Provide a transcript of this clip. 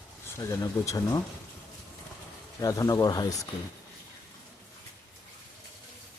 সাজানো গোছানো Radhanagar high school.